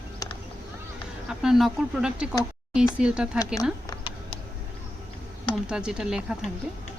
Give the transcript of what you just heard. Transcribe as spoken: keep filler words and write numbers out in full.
আপনার নকল প্রোডাক্টে কখনো এই সিলটা থাকে না, মমতাজ যেটা লেখা থাকবে।